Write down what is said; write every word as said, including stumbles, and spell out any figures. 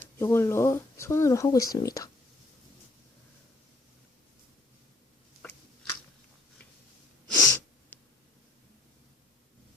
이걸로 손으로 하고 있습니다.